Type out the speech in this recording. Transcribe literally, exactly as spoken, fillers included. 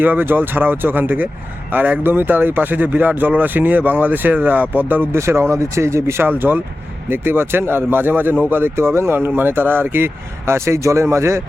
কীভাবে জল ছাড়া হচ্ছে ওখান থেকে। আর একদমই তার এই পাশে যে বিরাট জলরাশি নিয়ে বাংলাদেশের পদ্মার উদ্দেশ্যে রওনা দিচ্ছে, এই যে বিশাল জল দেখতে পাচ্ছেন। আর মাঝে মাঝে নৌকা দেখতে পাবেন, মানে তারা আর কি সেই জলের মাঝে।